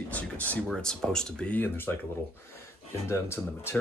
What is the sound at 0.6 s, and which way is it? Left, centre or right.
Speech, centre.